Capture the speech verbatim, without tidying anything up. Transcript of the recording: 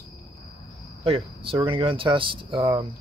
Okay, so we're gonna go ahead and test. Um,